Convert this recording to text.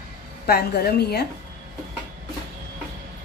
Pan गरम ही है।